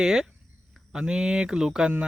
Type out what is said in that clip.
अनेक लोकांना.